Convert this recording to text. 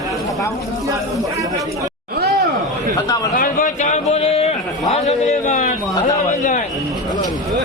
ચાર બોલે.